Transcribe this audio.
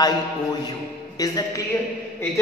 I, O, U. Is that clear? It